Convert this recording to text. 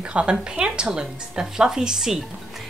We call them pantaloons, the fluffy C.